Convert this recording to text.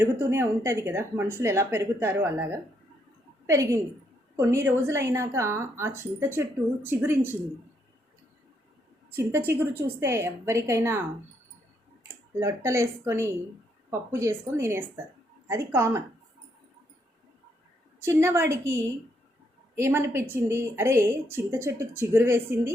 పెరుగుతూనే ఉంటుంది కదా, మనుషులు ఎలా పెరుగుతారో అలాగా పెరిగింది. కొన్ని రోజులైనాక ఆ చింత చెట్టు చిగురించింది. చింత చిగురు చూస్తే ఎవరికైనా లొట్టలేసుకొని పప్పు చేసుకొని తినేస్తారు, అది కామన్. చిన్నవాడికి ఏమనిపించింది, అరే చింత చెట్టుకు చిగురు వేసింది.